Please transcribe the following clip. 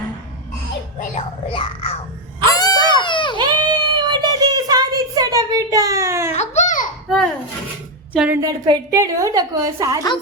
సాధించాడా బిడ్డ. చూడండి, వాడు పెట్టాడు నాకు.